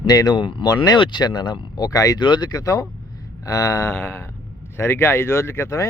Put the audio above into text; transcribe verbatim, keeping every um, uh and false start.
నేను మొన్నే వచ్చాను నాన్న, ఒక ఐదు రోజుల క్రితం, ఆ, సరిగ్గా ఐదు రోజుల క్రితమే.